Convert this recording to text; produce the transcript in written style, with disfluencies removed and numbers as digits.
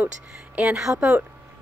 And help out.